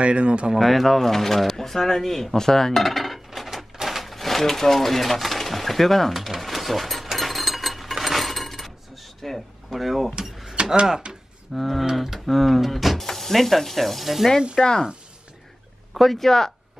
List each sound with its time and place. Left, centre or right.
0.0 s speech: right
0.6 s speech: centre
3.7 s sewing machine: centre
9.7 s speech: centre
10.8 s speech: right
11.5 s speech: centre
14.6 s speech: centre
15.9 s speech: centre